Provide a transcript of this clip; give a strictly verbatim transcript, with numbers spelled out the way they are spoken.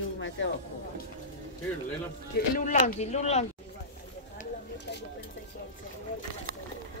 Here, Lena. Lulon, lulon.